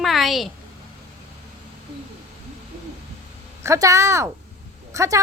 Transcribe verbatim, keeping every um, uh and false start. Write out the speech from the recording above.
ใหม่ ข้าวเจ้า ข้าวเจ้า